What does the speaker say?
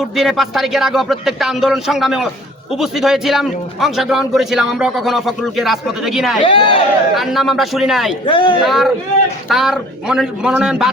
দিনে 5 তারিখের আগে প্রত্যেকটা আন্দোলন সংগ্রামে উপস্থিত হয়েছিলাম, অংশগ্রহণ করেছিলাম। আমরা কখনো ফখরুলকে রাজপথে দেখি নাই, তার নাম আমরা শুনি নাই। তার মনোনয়ন।